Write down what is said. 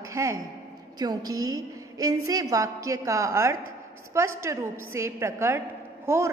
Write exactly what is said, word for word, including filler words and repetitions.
हैं, क्योंकि इनसे वाक्य का अर्थ स्पष्ट रूप से प्रकट हो।